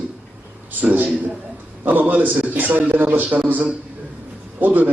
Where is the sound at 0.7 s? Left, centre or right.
Right.